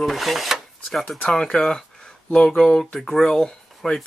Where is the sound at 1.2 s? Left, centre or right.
Centre.